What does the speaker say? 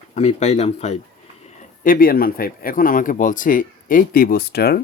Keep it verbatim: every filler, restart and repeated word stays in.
আমি পাইলাম five, A B এর মান ফাইভ। এখন আমাকে বলছে এই ত্রিভুজটার।